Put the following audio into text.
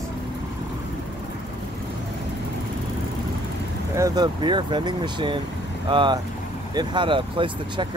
Yeah, the beer vending machine, it had a place to check your